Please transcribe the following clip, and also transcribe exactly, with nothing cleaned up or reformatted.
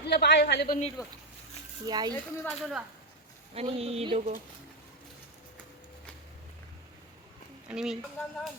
तुझ्या पाय खाली पण नीट बघ. ही आई. तुम्ही बाजूला. आणि ही दोघं आणि मी.